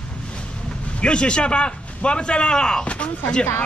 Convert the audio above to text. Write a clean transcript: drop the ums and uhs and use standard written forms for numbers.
有雪下巴，我要在啦哈。工程。